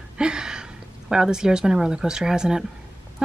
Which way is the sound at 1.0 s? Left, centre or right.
Centre.